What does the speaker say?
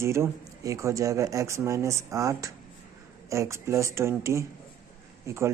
0, एक हो जाएगा x minus 8 x plus 20 equal.